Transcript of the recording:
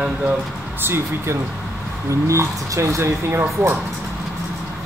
And see if we need to change anything in our form.